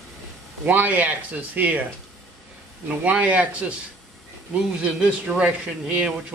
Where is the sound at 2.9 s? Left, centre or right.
Centre.